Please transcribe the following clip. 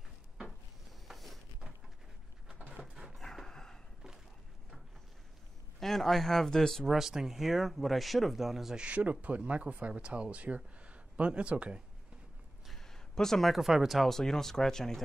And I have this resting here. What I should have done is I should have put microfiber towels here, but it's okay. Put some microfiber towels so you don't scratch anything.